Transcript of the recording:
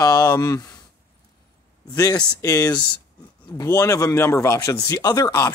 This is one of a number of options. The other option